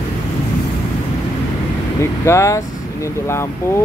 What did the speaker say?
Ini gas, ini untuk lampu.